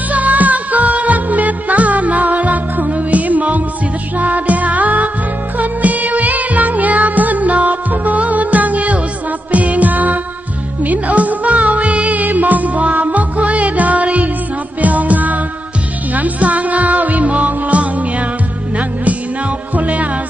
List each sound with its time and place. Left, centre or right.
0.1 s music: right
19.7 s music: right